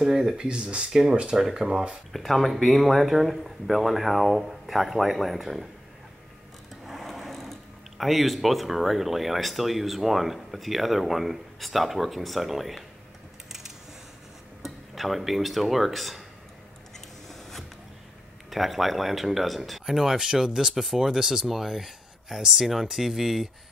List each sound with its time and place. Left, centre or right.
0.0 s speech: centre
2.1 s speech: centre
6.9 s sewing machine: centre
8.0 s speech: centre
13.5 s a sound: centre
14.6 s speech: centre
17.3 s a sound: centre
18.5 s speech: centre